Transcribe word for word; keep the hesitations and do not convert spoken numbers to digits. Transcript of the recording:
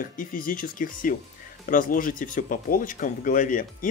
И физических сил. Разложите все по полочкам в голове и